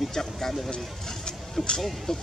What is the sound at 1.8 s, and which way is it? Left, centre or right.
Speech, centre.